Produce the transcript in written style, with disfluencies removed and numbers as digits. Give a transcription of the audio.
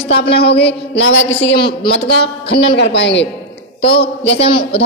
स्थापना होगी, ना वह किसी के मत का खंडन कर पाएंगे। तो जैसे हम।